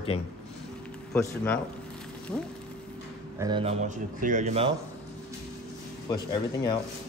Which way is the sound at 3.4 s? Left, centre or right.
Centre.